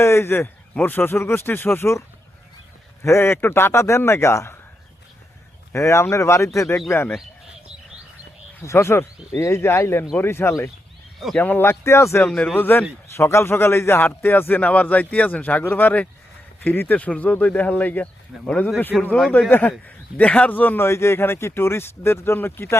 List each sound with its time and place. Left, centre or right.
0.0 s a man's voice: left
0.3 s speech: left
5.7 s speech: left
6.8 s speech: left
8.6 s speech: left
11.3 s speech: left
11.8 s speech: left
12.2 s speech: centre
12.5 s speech: left
13.1 s speech: left
17.0 s speech: left
18.3 s speech: centre
19.5 s speech: left
20.8 s speech: left